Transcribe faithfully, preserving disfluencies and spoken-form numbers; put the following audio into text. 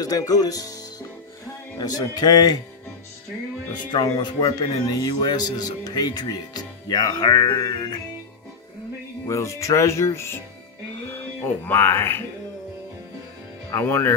Them coolest. S M K. The strongest weapon in the U S is a Patriot. Ya heard. Will's Treasures. Oh my. I wonder.